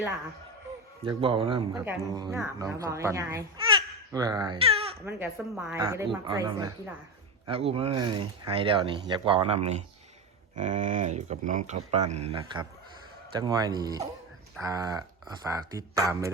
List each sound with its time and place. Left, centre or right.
1.0 s speech: centre
5.0 s speech: centre